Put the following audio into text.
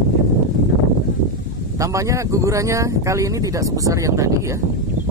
Tampaknya gugurannya kali ini tidak sebesar yang tadi ya.